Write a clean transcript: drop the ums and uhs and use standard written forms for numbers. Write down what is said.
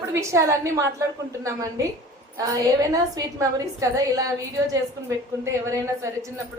విషయాలన్నీ మాట్లాడుకుంటున్నామండి. ఏవైనా sweet memories కదా, ఇలా వీడియో చేసుకుని పెట్టుకుంటే ఎవరైనా సరే చిన్నప్పుడు.